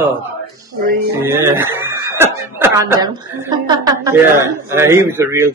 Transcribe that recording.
Really? Yeah. Random. Yeah, he was a real